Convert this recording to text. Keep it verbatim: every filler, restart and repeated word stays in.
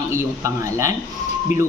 Ang iyong pangalan, bilog.